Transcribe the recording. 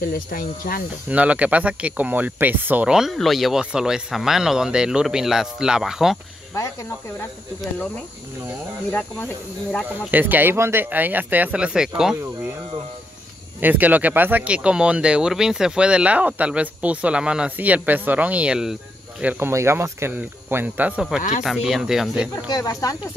Se le está hinchando. No, lo que pasa es que como el pesorón lo llevó solo esa mano donde el Urvin la bajó. Vaya que no quebraste tu reloj, ¿me? No. Mira cómo Es que ahí fue donde, ahí hasta ya se le secó. Es que lo que pasa es que como donde Urvin se fue de lado, tal vez puso la mano así, el pesorón y el como digamos que el cuentazo fue aquí también de donde. Sí, porque bastante.